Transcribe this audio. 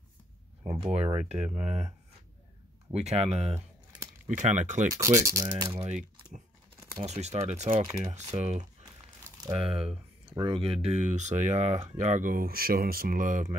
My boy right there, man. We kind of clicked quick, man. Like, once we started talking, so real good dude. So y'all go show him some love, man.